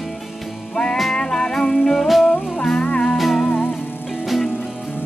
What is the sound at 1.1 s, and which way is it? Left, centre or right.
Music, centre.